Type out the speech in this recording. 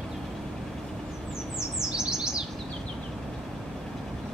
(no speech)